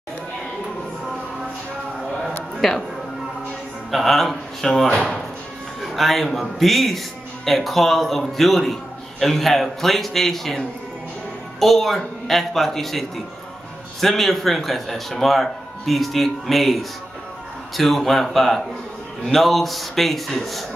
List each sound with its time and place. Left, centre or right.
2.6 s speech: centre
3.9 s a man's voice: centre
11.6 s speech: centre